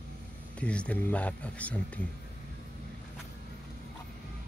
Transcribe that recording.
This is the map of something.